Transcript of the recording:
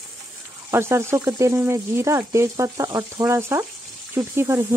और सरसों के तेल में मैं जीरा, तेज़पत्ता और थोड़ा सा चुटकी भर।